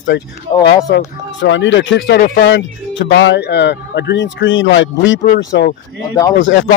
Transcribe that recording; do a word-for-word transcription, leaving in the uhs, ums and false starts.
Stage. Oh, also, so I need a Kickstarter fund to buy uh, a green screen like Bleeper. So all those F.